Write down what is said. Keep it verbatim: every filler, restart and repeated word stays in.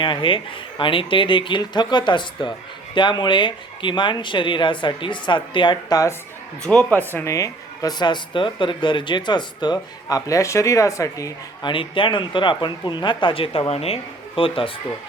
आहे आणि ते देखील थकत असतं. त्यामुळे किमान शरीरासाठी सात ते आठ तास झोप असणे कसं असतं तर गरजेचं असतं आपल्या शरीरासाठी आणि त्यानंतर आपण पुन्हा ताजेतवाने होत असतो.